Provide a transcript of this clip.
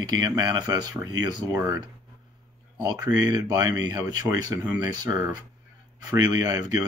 Making it manifest, for he is the Word. All created by me have a choice in whom they serve. Freely I have given.